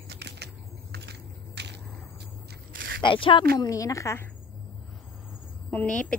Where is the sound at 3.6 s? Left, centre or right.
Left.